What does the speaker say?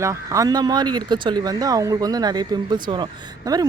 அந்த மாதிரி இருக்க சொல்லி வந்து அவங்களுக்கு வந்து நிறைய பிம்பிள்ஸ் வரும். இந்த மாதிரி.